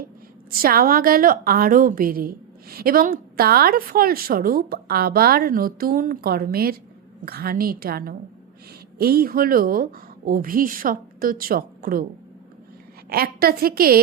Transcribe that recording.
চাওয়া গেল আরও বেড়ে, এবং তার ফলস্বরূপ আবার নতুন কর্মের ঘানি টানো। এই হলো অভিশপ্ত চক্র। একটা থেকে।